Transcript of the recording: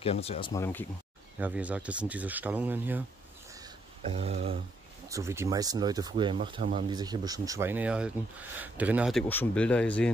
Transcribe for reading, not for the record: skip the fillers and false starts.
Gerne zuerst mal kicken. Ja, wie gesagt, das sind diese Stallungen hier. So wie die meisten Leute früher gemacht haben, haben die sich hier bestimmt Schweine gehalten. Drinnen hatte ich auch schon Bilder gesehen.